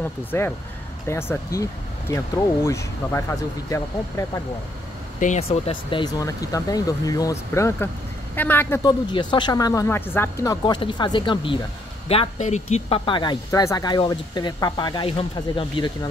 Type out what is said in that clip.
1.0. Tem essa aqui que entrou hoje. Nós vai fazer o vídeo dela completo agora. Tem essa outra S10 One aqui também, 2011, branca. É máquina todo dia, só chamar nós no WhatsApp que nós gosta de fazer gambira. Gato, periquito, papagaio. Traz a gaiola de papagaio e vamos fazer gambira aqui na